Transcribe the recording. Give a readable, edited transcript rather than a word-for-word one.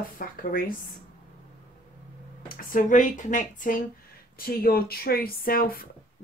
Fuckeries. So reconnecting to your true self.